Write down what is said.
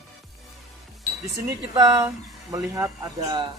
Di sini kita melihat ada